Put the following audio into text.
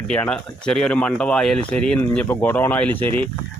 വേണ്ടിയാണ്. ചെറിയൊരു മണ്ഡപമായാലും ശരി, ഇനിയിപ്പോൾ ഗോഡൗണായാലും ശരി,